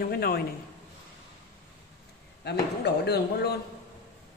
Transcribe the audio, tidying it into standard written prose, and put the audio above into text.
Trong cái nồi này. Và mình cũng đổ đường vô luôn.